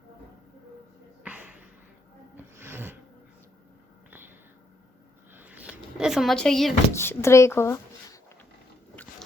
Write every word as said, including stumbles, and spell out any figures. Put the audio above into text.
Neyse, maça girdik. Draco.